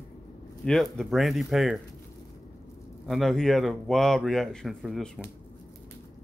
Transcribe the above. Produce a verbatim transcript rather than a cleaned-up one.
Yep, the brandy pear. I know he had a wild reaction for this one.